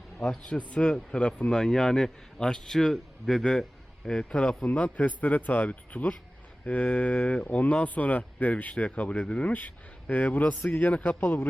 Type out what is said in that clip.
Aşçısı tarafından, yani aşçı dede tarafından testlere tabi tutulur. Ondan sonra dervişliğe kabul edilmiş. Burası yine kapalı.